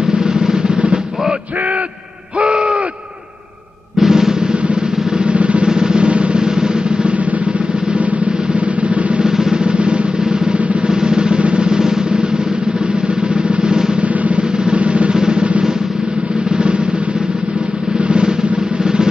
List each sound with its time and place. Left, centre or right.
0.1 s drum: right
2.4 s a sound: right
4.1 s drum roll: centre
5.2 s drum: right
5.7 s drum: right
6.0 s music: right
6.4 s drum: right
8.5 s drum: right
9.2 s drum: right
9.7 s drum: right
10.9 s drum: right
13.3 s drum roll: right
14.6 s music: right
18.0 s drum: right